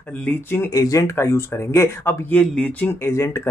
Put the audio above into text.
Leaching agent का use करेंगे। अब ये लीचिंग एजेंट।